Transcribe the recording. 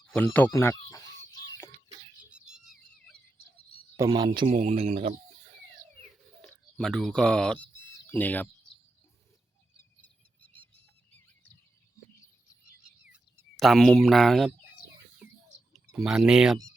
ฝนตกหนัก ประมาณชั่วโมงหนึ่งนะครับ มาดูก็นี่ครับ ตามมุมนาครับ ประมาณนี้ครับ